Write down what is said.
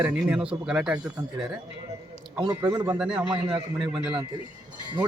ನಿನ್ನೆ ಏನೋ ಸ್ವಲ್ಪ ಗಲಾಟೆ ಆಗ್ತೈತೆ ಅಂತ ಹೇಳ್ಯಾರೆ. ಅವನು ಪ್ರವೀಣ್ ಬಂದಾನೆ, ಅಮ್ಮ ಇನ್ನೂ ಯಾಕೆ ಮನೆಗೆ ಬಂದಿಲ್ಲ ಅಂತೇಳಿ. ನೋಡಿ.